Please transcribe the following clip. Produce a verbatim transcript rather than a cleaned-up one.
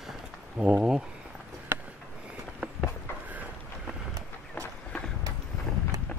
哦。